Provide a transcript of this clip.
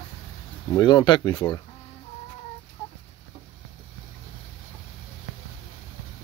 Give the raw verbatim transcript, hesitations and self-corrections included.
What are you gonna peck me for?